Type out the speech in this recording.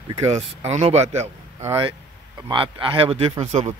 Because I don't know about that one. All right. I have a difference of opinion.